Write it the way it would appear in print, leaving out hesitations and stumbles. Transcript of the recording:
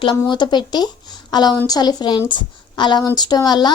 ఇట్లా మూత పెట్టి అలా ఉంచాలి ఫ్రెండ్స్. అలా ఉంచడం వల్ల.